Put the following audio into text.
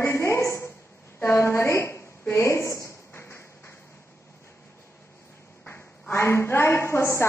What is this? Turmeric paste. And dry for some.